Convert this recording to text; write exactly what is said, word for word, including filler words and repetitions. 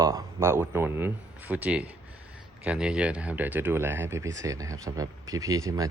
มาอุดหนุนฟูจิ กันเยอะๆนะครับ เดี๋ยวจะดูแลให้เป็นพิเศษนะครับสำหรับพี่ๆที่มา